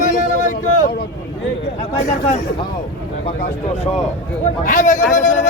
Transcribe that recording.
800।